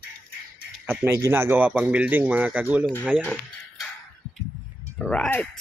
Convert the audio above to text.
At may ginagawa pang building, mga kagulong. Ayan. Alright.